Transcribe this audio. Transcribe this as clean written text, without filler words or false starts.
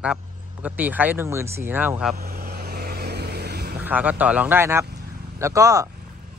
นะครับ ปกติขายอยู่14,000นะครับผมครับ ราคาก็ต่อรองได้นะครับ แล้วก็